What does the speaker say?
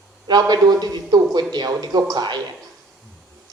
เราไปดูที่ตู้ก๋วยเตี๋ยวที่เขาขาย